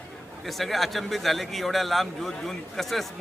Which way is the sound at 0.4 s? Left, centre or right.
Centre.